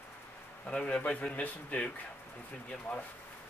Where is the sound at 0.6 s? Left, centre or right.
Left.